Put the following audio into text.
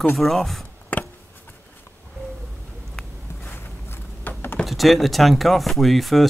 Cover off. To take the tank off, we first